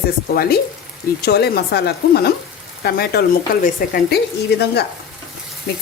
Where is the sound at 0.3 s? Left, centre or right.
Left.